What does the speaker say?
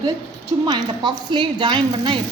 சும்மா இந்த puff sleeve join பண்ணால்.